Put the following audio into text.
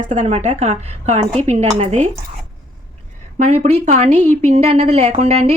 అనమాట కార్న్కి పిండి అన్నది. మనం ఇప్పుడు ఈ కార్న్ని ఈ పిండి అన్నది లేకుండా అండి.